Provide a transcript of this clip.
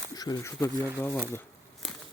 Şöyle şurada bir yer daha vardı.